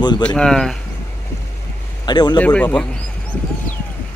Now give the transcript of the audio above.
போகுது பாரு. அப்படியே ஒன்றில் போடு பாப்போம்.